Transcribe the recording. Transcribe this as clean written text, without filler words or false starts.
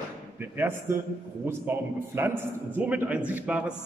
der erste Großbaum gepflanzt und somit ein sichtbares